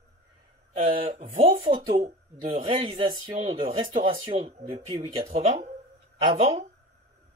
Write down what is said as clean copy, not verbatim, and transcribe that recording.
Vos photos de réalisation, de restauration de Pee-wee 80 avant.